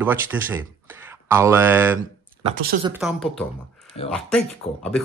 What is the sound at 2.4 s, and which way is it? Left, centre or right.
Speech, right.